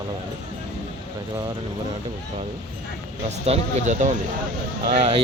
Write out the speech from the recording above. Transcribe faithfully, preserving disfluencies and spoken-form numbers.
ప్రతి వారం నెంబర్ అంటే కాదు. ప్రస్తుతానికి ఒక జత ఉంది. ఆ.